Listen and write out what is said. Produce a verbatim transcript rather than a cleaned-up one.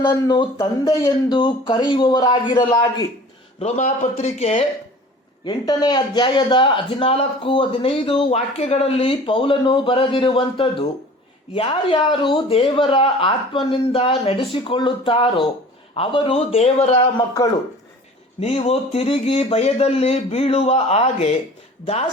ತಂದೆ ಎಂದು ಕರೆಯುವವರಾಗಿರಲಾಗಿ. ರೋಮಾಪತ್ರಿಕೆ ಎಂಟನೇ ಅಧ್ಯಾಯದ ಹದಿನಾಲ್ಕು ಹದಿನೈದು ವಾಕ್ಯಗಳಲ್ಲಿ ಪೌಲನು ಬರೆದಿರುವಂಥದ್ದು, ಯಾರ್ಯಾರು ದೇವರ ಆತ್ಮನಿಂದ ನಡೆಸಿಕೊಳ್ಳುತ್ತಾರೋ ಅವರು ದೇವರ ಮಕ್ಕಳು. ನೀವು ತಿರುಗಿ ಭಯದಲ್ಲಿ ಬೀಳುವ ಹಾಗೆ ದಾಸ.